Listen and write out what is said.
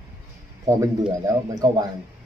พอมันเบื่อแล้วมันก็วาง